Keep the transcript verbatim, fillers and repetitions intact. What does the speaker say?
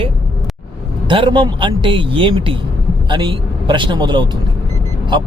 ధర్మం అంటే ఏమిటి అని ప్రశ్న మొదలవుతుంది.